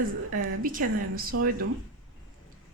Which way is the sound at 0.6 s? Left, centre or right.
Right.